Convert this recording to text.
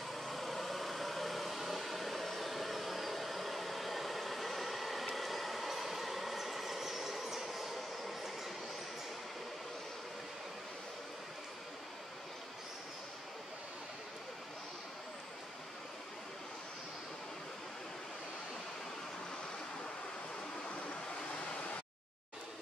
(no speech)